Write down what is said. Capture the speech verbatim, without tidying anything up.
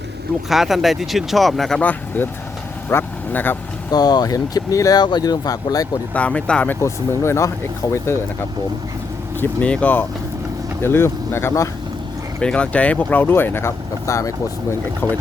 ลูกค้าท่านใดที่ชื่นชอบนะครับเนาะหรือ รักนะครับ ก็เห็นคลิปนี้แล้วก็อย่าลืมฝากกดไลค์กดติดตามให้ต้าแมคโครสเมืองด้วยเนาะ Excavator นะครับผม คลิปนี้ก็ อย่าลืมนะครับเนาะ เป็นกำลังใจให้พวกเราด้วยนะครับ กับต้าแมคโครสเมือง Excavator.